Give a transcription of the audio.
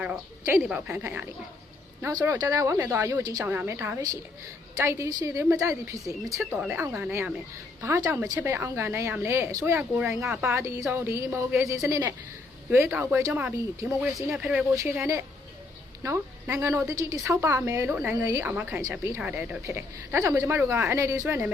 တော့ကျိန်းသေပေါက်ဖမ်းခံရလိမ့်မယ်နော်။ဆိုတော့ကြာကြာဝမ်းမယ်တော့ရုပ်ကြည့်ဆောင်ရမယ်ဒါပဲရှိတယ်။ကြိုက်သည်ရှိတယ်မကြိုက်သည်ဖြစ်စေမချစ်တော့လဲအောင်ကန်နိုင်ရမယ်။ဘာကြောင့်မချစ်ပဲအောင်ကန်နိုင်ရမလဲ။အစိုးရကိုယ်တိုင်ကပါတီစုံဒီမိုကရေစီစနစ်နဲ့ရွေးကောက်ပွဲကျင်းပပြီးဒီမိုကရေစီနဲ့ဖက်ဒရယ်ကိုအခြေခံတဲ့နော်နိုင်ငံတော်တတိတိဆောက်ပါမယ်လို့နိုင်ငံရေးအာမခံချက်ပေးထားတဲ့အတွက်ဖြစ်တယ်။ဒါကြောင့်မို့ကျမတို့က NLD ဆိုတဲ့နာမည်